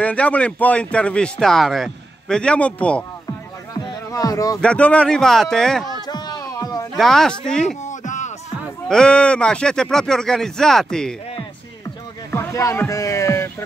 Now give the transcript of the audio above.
Andiamoli un po' a intervistare. Vediamo un po'. Da dove arrivate? Da Asti? Ma siete proprio organizzati. Sì, diciamo che è qualche anno che